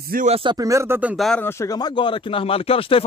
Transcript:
Essa é a primeira da Dandara, nós chegamos agora aqui na Armada. Que horas tem,